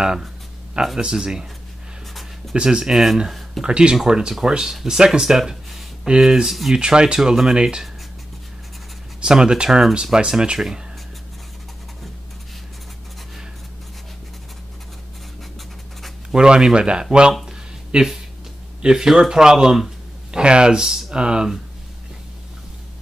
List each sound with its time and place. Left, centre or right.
0.9 s speech: centre
2.5 s speech: right
2.9 s speech: centre
3.6 s speech: right
6.4 s speech: centre
6.7 s speech: right
9.2 s speech: centre
16.3 s speech: right
21.1 s speech: right